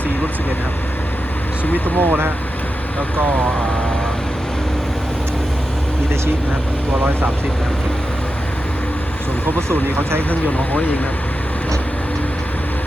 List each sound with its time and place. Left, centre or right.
2.0 s speech: right